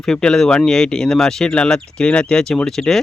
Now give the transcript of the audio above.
50 அல்லது 180 இந்த மாதிரி ஷீட் நல்லா க்ளீனாக தேய்ச்சி முடிச்சுட்டு.